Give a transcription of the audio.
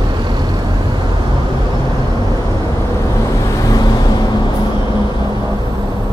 (no speech)